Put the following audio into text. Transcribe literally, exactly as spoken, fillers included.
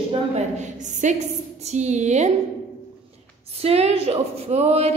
Number sixteen, search of for.